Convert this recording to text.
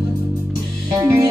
(no speech)